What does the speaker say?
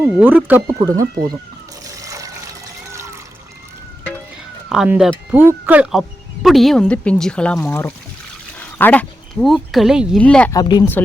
ஒரு கப்பு கொடுங்க போதும். அந்த பூக்கள் அப்படியே வந்து பிஞ்சுகளாக மாறும். அட பூக்களே இல்லை அப்படின்னு சொல்லி.